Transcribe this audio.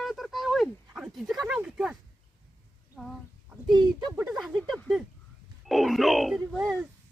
तर काय होईल? अगं, तिचं का नाव घेतलास? अगं, ती टपट झाली टपट. तरी बस.